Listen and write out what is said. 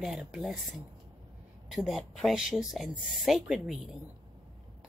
Add a blessing to that precious and sacred reading.